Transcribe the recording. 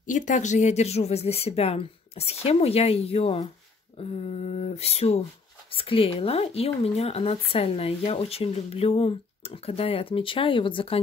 И также я держу возле себя схему, я ее всю склеила, и у меня она цельная. Я очень люблю, когда я отмечаю, вот заканчиваю.